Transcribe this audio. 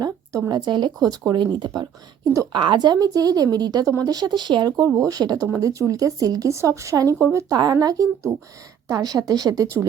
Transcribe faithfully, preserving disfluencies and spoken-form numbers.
তোমরা চাইলে খোঁজ করে নিতে পারো। কিন্তু আজ আমি যেই রেমেডিটা তোমাদের সাথে শেয়ার করব সেটা তোমাদের চুলকে silky soft shiny করবে তা না, কিন্তু তার সাথে সাথে চুলে।